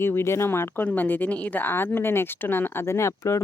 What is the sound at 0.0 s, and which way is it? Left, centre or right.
A woman's voice, left.